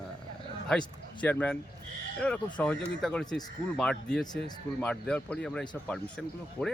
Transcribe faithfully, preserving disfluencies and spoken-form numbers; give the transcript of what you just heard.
Vice chairman, এরা খুব সহযোগিতা করেছে, স্কুল মাঠ দিয়েছে। স্কুল মাঠ দেওয়ার পরেই আমরা এইসব পারমিশনগুলো করে।